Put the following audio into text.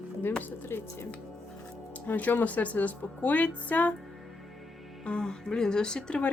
Дивимося третє. На чому серце заспокоїться? А, блін, за всі три.